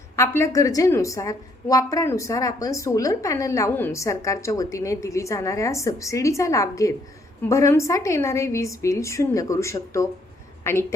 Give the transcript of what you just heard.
आपल्या गरजेनुसार, वापरानुसार आपण सोलर पॅनल लावून सरकारच्या वतीने दिली जाणाऱ्या सबसिडीचा लाभ घेत भरमसाठ येणारे वीज बिल शून्य करू शकतो आणि.